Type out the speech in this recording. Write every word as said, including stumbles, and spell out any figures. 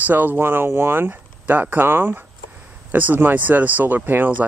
Cells one oh one dot com. This is my set of solar panels.